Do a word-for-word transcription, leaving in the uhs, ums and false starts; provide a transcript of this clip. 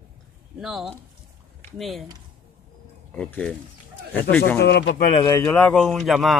No, miren. Ok. Estos son todos los papeles de ellos. Yo le hago un llamado.